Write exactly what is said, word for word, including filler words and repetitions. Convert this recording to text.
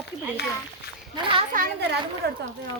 ആ സാധനം തരാം, അതും കൂടെ എടുത്തോ.